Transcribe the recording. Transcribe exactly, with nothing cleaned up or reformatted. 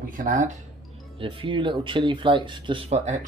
We can add is a few little chili flakes just for extra.